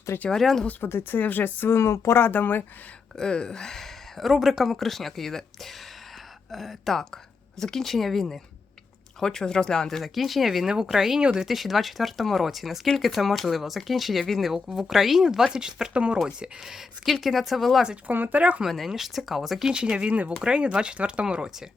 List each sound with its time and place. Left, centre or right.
0.3 s speech: centre
0.8 s speech: left
1.2 s speech: left
1.7 s speech: left
3.2 s speech: centre
4.3 s speech: centre
10.0 s speech: centre
11.2 s speech: right
11.4 s speech: centre
17.1 s speech: centre
18.1 s speech: right
18.6 s speech: centre
19.7 s speech: centre